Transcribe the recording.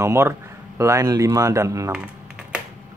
Nomor line 5 dan 6.